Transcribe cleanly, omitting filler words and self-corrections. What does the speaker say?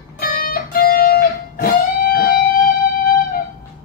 (no speech)